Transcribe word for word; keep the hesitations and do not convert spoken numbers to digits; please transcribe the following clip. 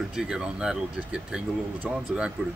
A jig it on that, it'll just get tangled all the time, so don't put a